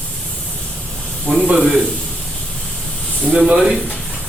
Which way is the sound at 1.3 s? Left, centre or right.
Centre.